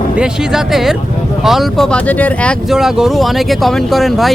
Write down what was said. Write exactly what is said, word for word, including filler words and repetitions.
দেশি জাতের অল্প বাজেটের এক জোড়া গরু। অনেকে কমেন্ট করেন ভাই।